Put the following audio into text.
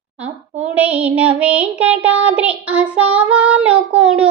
అప్పుడైన Venkatadri అసవాలు.